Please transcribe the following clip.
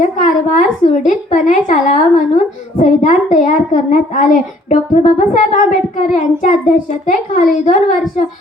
कारभार सुरळीतपणे चालावा म्हणून संविधान तयार करण्यात आले. डॉक्टर बाबासाहेब आंबेडकर यांच्या अध्यक्षतेखाली 2 वर्ष.